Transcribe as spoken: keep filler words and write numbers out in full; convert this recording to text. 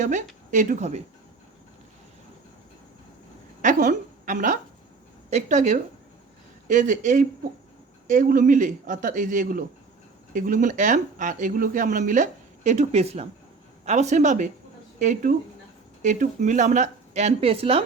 হবে? এইটুক হবে। এখন আমরা একটু আগে এই যে এই প- এগুলো মিলে, অর্থাৎ এই যে এগুলো এগুলো মিলে এম আর এগুলোকে আমরা মিলে এটুক পেয়েছিলাম। আবার সেমভাবে এইটুক এটুক মিলে আমরা এন পেয়েছিলাম।